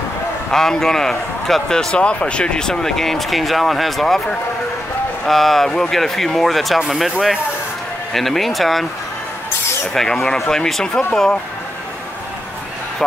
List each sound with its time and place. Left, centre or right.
0.5 s speech: centre
2.0 s speech: left; by 4.2 s centre
5.2 s speech: centre
10.5 s speech: centre